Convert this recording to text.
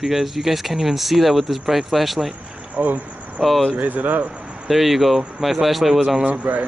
You guys can't even see that with this bright flashlight. Oh, Oh, raise it up. There you go. My flashlight was on low.